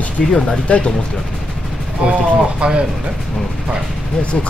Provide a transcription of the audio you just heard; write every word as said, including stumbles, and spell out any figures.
弾けるようになりたいと思ってるわけ。俺的には。早いのね。うん。はい。ね、すごい。